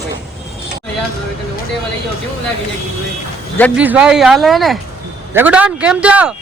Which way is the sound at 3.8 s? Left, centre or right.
Centre.